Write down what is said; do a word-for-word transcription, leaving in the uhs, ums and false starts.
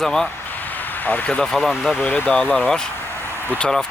Ama arkada falan da böyle dağlar var. Bu taraf.